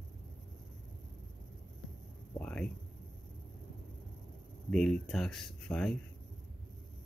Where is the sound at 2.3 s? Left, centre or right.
Centre.